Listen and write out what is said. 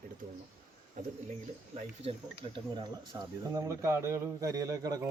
എടുത്തുകൊള്ളണം. അത് ഇല്ലെങ്കിൽ ലൈഫ് ചിലപ്പോൾ ത്രെട്ടെന്ന് വരാനുള്ള സാധ്യത. നമ്മൾ കാടുകൾ കരിയിലൊക്കെ കിടക്കണം.